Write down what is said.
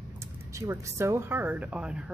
She worked so hard on her.